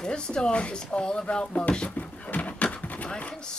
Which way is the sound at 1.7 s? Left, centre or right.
Left.